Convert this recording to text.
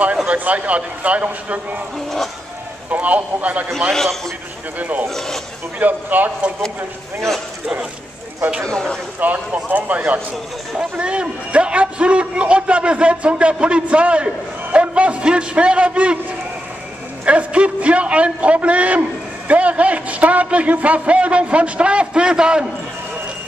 Oder gleichartigen Kleidungsstücken zum Ausdruck einer gemeinsamen politischen Gesinnung, sowie das Tragen von dunklen Springerstiefeln in Verbindung mit dem Tragen von Bomberjacken. Problem der absoluten Unterbesetzung der Polizei und was viel schwerer wiegt, es gibt hier ein Problem der rechtsstaatlichen Verfolgung von Straftätern.